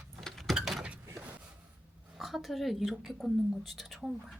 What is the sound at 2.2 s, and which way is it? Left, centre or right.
A woman's voice, centre.